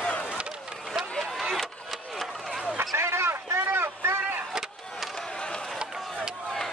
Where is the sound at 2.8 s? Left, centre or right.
Right.